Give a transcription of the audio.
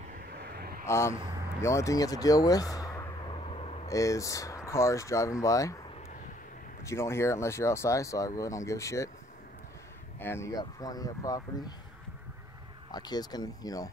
The only thing you have to deal with is cars driving by, but you don't hear it unless you're outside, so I really don't give a shit. And you got plenty of property. My kids can, you know,